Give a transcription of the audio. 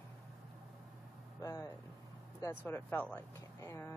But that's what it felt like. And